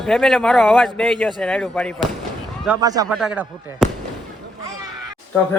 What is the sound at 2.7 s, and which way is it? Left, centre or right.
Speech, centre.